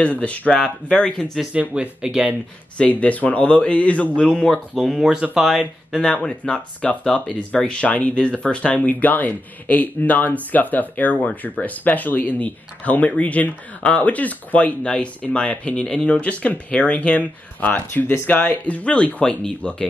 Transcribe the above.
Of the strap, very consistent with, again, say this one, although it is a little more Clone Warsified than that one. It's not scuffed up. It is very shiny. This is the first time we've gotten a non-scuffed up Airborne Trooper, especially in the helmet region, which is quite nice in my opinion. And, you know, just comparing him to this guy is really quite neat looking.